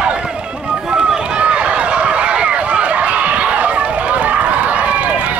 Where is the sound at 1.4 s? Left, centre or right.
Right.